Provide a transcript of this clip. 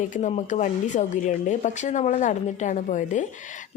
നമുക്ക് വണ്ടി സൗകര്യമുണ്ട്, പക്ഷെ നമ്മൾ നടന്നിട്ടാണ് പോയത്.